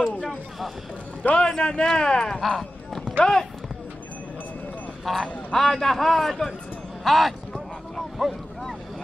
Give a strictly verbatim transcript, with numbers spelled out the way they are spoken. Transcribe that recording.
Doi nane. Doi. Hai, hai, hai, doi. Hai.